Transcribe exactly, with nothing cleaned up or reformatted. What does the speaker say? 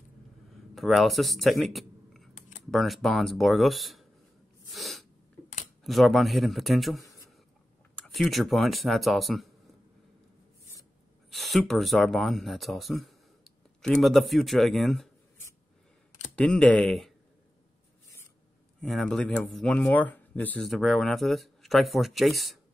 Paralysis Technique. Burnished Bonds Borgos. Zarbon Hidden Potential. Future Punch, that's awesome. Super Zarbon, that's awesome. Dream of the Future again. Dende. And I believe we have one more. This is the rare one after this. Strike Force Jace.